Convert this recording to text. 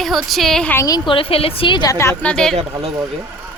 হচ্ছে হ্যাঙ্গিং করে ফেলেছি যাতে আপনাদের ভালোভাবে।